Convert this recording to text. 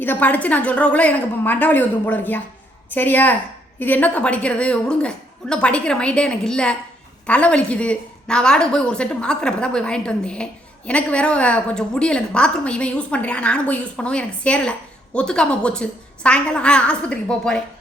இதை படித்து நான் சொல்கிறக்குள்ள எனக்கு இப்போ மண்டவலி வந்துடும் போல இருக்கியா. சரியா, இது என்னத்தை படிக்கிறது, விடுங்க. ஒன்றும் படிக்கிற மைண்டே எனக்கு இல்லை, தலை வலிக்குது. நான் வார்டுக்கு போய் ஒரு செட்டு மாத்திரை அப்படி தான் போய் வாங்கிட்டு வந்தேன். எனக்கு வேற கொஞ்சம் முடியலை. இந்த பாத்ரூமை இவன் யூஸ் பண்ணுறேன், நானும் போய் யூஸ் பண்ணவும் எனக்கு சேரலை, ஒத்துக்காமல் போச்சு. சாயங்காலம் ஆஸ்பத்திரிக்கு போக போகிறேன்.